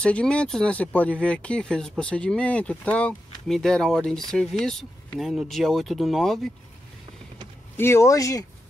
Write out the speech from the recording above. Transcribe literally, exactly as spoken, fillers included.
Procedimentos, né? Você pode ver aqui, fez os procedimentos e tal. Me deram a ordem de serviço, né? No dia oito do nove. E hoje,